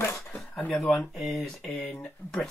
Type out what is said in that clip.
And the other one is in Britain.